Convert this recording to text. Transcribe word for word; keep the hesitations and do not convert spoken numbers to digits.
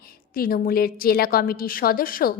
তৃণমূলের জেলা কমিটির সদস্য।